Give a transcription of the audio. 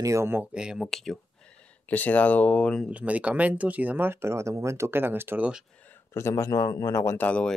Tenido moquillo. Les he dado los medicamentos y demás, pero de momento quedan estos dos. Los demás no han aguantado.